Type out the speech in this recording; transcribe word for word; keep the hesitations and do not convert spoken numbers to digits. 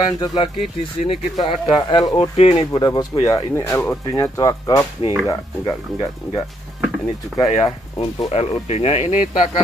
Lanjut lagi di sini kita ada L O D nih Bunda Bosku ya. Ini L O D-nya cakep nih, enggak enggak enggak enggak. Ini juga ya untuk L O D-nya ini tak